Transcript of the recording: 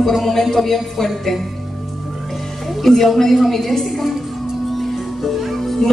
Por un momento bien fuerte. Y Dios me dijo a mí: Jessica, no.